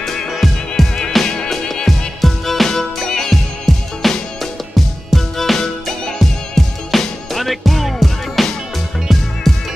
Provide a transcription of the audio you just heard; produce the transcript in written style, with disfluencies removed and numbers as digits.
Sonic Boom!